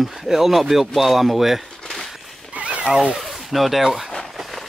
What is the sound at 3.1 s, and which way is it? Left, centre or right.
Speech, centre.